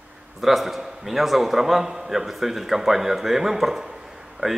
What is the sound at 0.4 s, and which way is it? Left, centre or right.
Speech, centre.